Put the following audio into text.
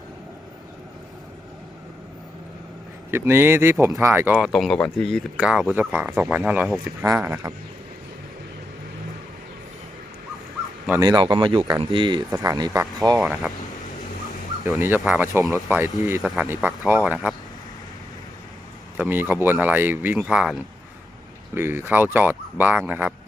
คลิปนี้ที่ผมถ่ายก็ตรงกับวันที่ 29 พฤษภาคม 2565 นะครับ ตอนนี้เราก็มาอยู่กันที่สถานีปากท่อนะครับ เดี๋ยวนี้จะพามาชมรถไฟที่สถานีปากท่อนะครับ จะมีขบวนอะไรวิ่งผ่าน หรือเข้าจอดบ้างนะครับ